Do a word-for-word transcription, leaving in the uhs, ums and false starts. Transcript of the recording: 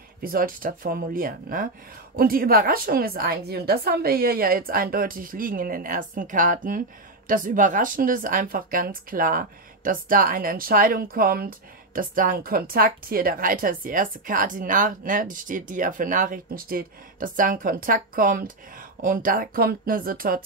Wie sollte ich das formulieren, ne? Und die Überraschung ist eigentlich, und das haben wir hier ja jetzt eindeutig liegen in den ersten Karten, das Überraschende ist einfach ganz klar, dass da eine Entscheidung kommt, dass da ein Kontakt hier, der Reiter ist die erste Karte, die nach, ne, die steht, die ja für Nachrichten steht, dass da ein Kontakt kommt und da kommt eine Situation,